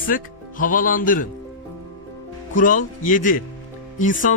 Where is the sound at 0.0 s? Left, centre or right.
Left.